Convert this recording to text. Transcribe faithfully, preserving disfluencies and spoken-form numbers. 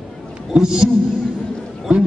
Osu.